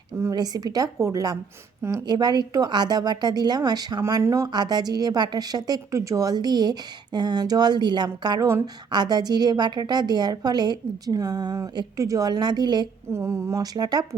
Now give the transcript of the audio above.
রেসিপিটা করলাম। এবার একটু আদা বাটা দিলাম আর সামান্য আদা জিরে বাটার সাথে একটু জল দিলাম, কারণ আদা জিরে বাটাটা দেওয়ার ফলে একটু জল না দিলে মশলাটা।